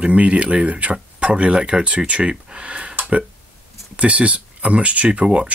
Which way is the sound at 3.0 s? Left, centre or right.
Right.